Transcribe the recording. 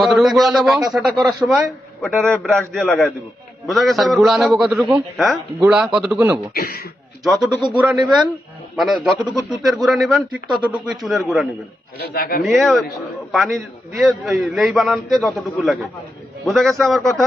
কতটুকু গুঁড়া নেবো? কাটাছাটা করার সময় ওটারে ব্রাশ দিয়ে লাগাই দিব। বোঝা গেছে? স্যার, গুঁড়া নেবো কতটুকু? হ্যাঁ, গুঁড়া কতটুকু নেবো? যতটুকু গুঁড়া নেবেন, মানে যতটুকু তুতের গুঁড়া নেবেন ঠিক ততটুকুই চুনের গুঁড়া নেবেন। নিয়ে পানি দিয়ে ওই লেই বানাতে যতটুকু লাগে। বোঝা গেছে আমার কথা?